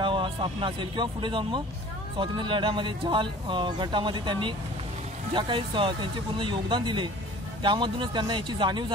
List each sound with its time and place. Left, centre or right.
0.0 s speech: centre